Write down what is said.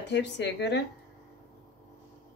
Tepsiye göre.